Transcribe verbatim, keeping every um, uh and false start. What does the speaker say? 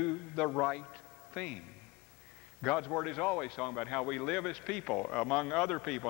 The right thing. God's Word is always talking about how we live as people among other people.